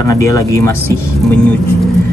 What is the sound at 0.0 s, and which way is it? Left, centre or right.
Speech, centre.